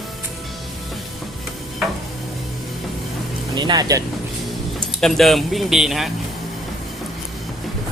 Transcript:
อันนี้น่าจะ เดิมๆวิ่งดีนะฮะ